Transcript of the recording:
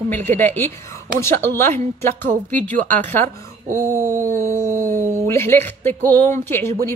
الغذائي، وان شاء الله نتلاقاو في فيديو آخر. ولهلا يخطيكم، تعجبوني.